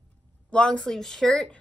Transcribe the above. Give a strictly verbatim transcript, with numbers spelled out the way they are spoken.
long sleeve shirt.